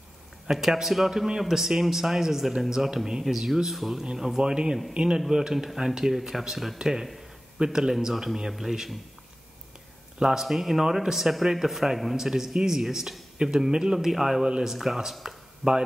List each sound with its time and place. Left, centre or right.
0.5 s a man's voice: centre
4.0 s a man's voice: centre
10.3 s a man's voice: centre
15.6 s a man's voice: right